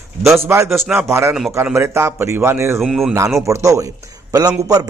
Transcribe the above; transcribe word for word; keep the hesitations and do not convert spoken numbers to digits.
દસ બાય દસના ભાડાના મકાનમાં રહેતા પરિવારને રૂમનું નાનું પડતો હોય પલંગ ઉપર.